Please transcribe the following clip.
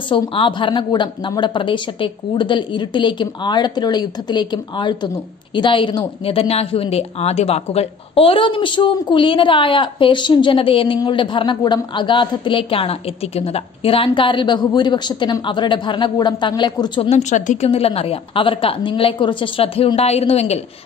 ദിവസവും ആ ഭരണകൂടം നമ്മുടെ പ്രദേശത്തെ കൂടുതൽ ഇരുട്ടിലേക്കും ആഴത്തിലുള്ള യുദ്ധത്തിലേക്കും ആഴ്ത്തുന്നു. ഇതായിരുന്നു നെതന്യാഹുവിന്റെ ആദ്യ വാക്കുകൾ. ഓരോ നിമിഷവും കുലീനരായ പേർഷ്യൻ ജനതയെ നിങ്ങളുടെ ഭരണകൂടം അഗാധത്തിലേക്കാണ് എത്തിക്കുന്നത്. ഇറാൻകാരിൽ ബഹുഭൂരിപക്ഷത്തിനും അവരുടെ ഭരണകൂടം തങ്ങളെക്കുറിച്ചൊന്നും ശ്രദ്ധിക്കുന്നില്ലെന്നറിയാം. അവർക്ക് നിങ്ങളെക്കുറിച്ച് ശ്രദ്ധയുണ്ടായിരുന്നുവെങ്കിൽ